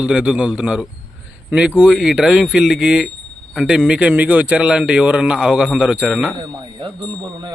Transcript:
ఎద్దులు తోలుతున్నారు. మీకు ఈ డ్రైవింగ్ ఫీల్డ్కి అంటే మీకే వచ్చారా, లేదంటే ఎవరన్నా అవకాశం ద్వారా వచ్చారన్నా? మా ఎద్దులు బోలు ఉన్నాయి.